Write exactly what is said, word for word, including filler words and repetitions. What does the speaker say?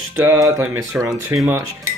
Stir, don't mess around too much.